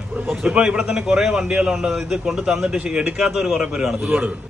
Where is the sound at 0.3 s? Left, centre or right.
Centre.